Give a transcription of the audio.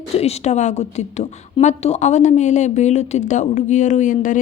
ಹೆಚ್ಚು ಇಷ್ಟವಾಗುತ್ತಿತ್ತು ಮತ್ತು ಅವನ ಮೇಲೆ ಬೀಳುತ್ತಿದ್ದ ಹುಡುಗಿಯರು ಎಂದರೆ.